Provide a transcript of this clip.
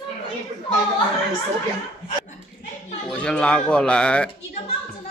我先拉过来。